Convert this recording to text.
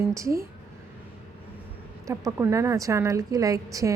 తప్పకుండా నా ఛానల్కి లైక్ చేయండి.